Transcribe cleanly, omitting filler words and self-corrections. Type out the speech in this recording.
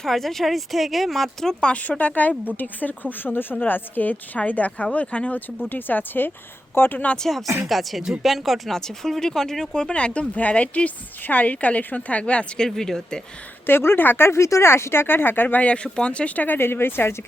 Farzan saris থেকে মাত্র 500 টাকায় বুটিক্সের খুব সুন্দর সুন্দর আজকে শাড়ি দেখাবো। এখানে হচ্ছে বুটিক্স আছে, কটন আছে, হাফ সিল্ক আছে, ধুপিয়ান কটন আছে। Full video continue করবেন, একদম ভ্যারাইটিস শাড়ির কালেকশন থাকবে আজকের ভিডিওতে। তো এগুলো ঢাকার ভিতরে 80 টাকা, ঢাকার বাইরে 150 টাকা ডেলিভারি চার্জ।